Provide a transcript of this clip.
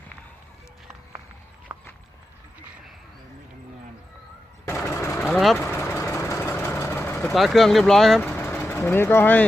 เอาละครับ สตาร์ทเครื่องเรียบร้อยครับ วันนี้ก็ให้